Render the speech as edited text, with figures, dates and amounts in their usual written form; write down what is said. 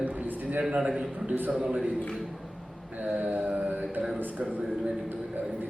Listin ചേട്ടനാണെങ്കിൽ producer എന്നുള്ള രീതിയിൽ ഇത്രയും റിസ്ക് എടുത്ത് ഇതിന് വേണ്ടിയിട്ട് ഇറങ്ങി.